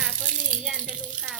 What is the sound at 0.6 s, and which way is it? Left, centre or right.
Rattle, centre.